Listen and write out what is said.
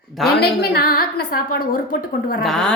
என்னைக்குமே நான் ஆக்குன சாப்பாடு ஒரு பொட்டு கொண்டு வராது.